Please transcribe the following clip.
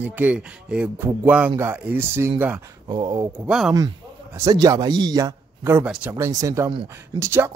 Ku ggwanga erisinga okubaamu abasajja abayiiya nga Robert Kyagulanyi Ssentamu nti.